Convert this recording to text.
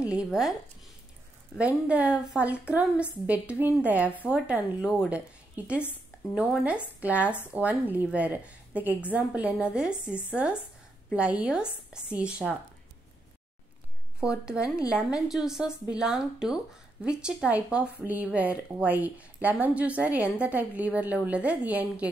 Lever. When the fulcrum is between the effort and load, it is known as class 1 lever. இதுக்கு example என்னது? Scissors, pliers, seesaw. Fourth one, lemon juicers belong to which type of lever? Why? Lemon juicer எந்த type லீவரில் உள்ளது, அது ஏன்னு?